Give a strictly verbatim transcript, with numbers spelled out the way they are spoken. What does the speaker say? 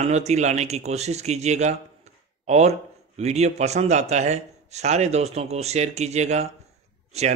लाने की कोशिश कीजिएगा और वीडियो पसंद आता है सारे दोस्तों को शेयर कीजिएगा। चैनल।